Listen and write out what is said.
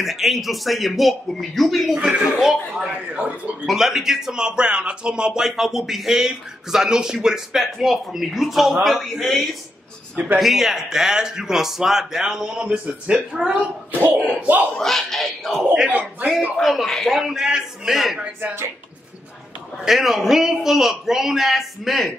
And the angel saying, walk with me. You be moving too awkward. But let me get to my round. I told my wife I would behave because I know she would expect more from me. You told Billy Hayes, he at dash, you gonna slide down on him? It's a tip drill? Whoa, whoa, hey, no. In a room full of grown-ass men. In a room full of grown-ass men.